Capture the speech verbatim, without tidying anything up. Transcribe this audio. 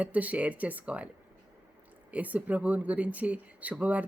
Share చేసుకోవాలి. యేసు ప్రభువుని గురించి శుభవార్త.